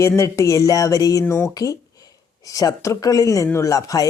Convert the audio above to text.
എന്നിട്ട് എല്ലാവരെയും നോക്കി ശത്രുക്കളിൽ നിന്നുള്ള ഭയം.